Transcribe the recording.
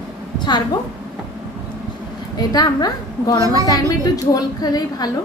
ছাড়বো। এটা আমরা গরমের টাইমে একটু ঝোল খেলেই ভালো।